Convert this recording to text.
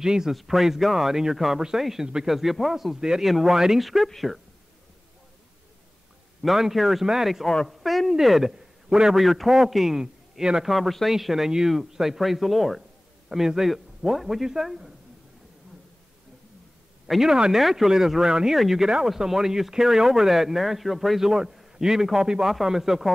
Jesus, praise God, in your conversations, because the apostles did in writing Scripture. Non-charismatics are offended whenever you're talking in a conversation and you say, praise the Lord. I mean, they, what? What'd you say? And you know how natural it is around here, and you get out with someone and you just carry over that natural praise the Lord. You even call people, I find myself calling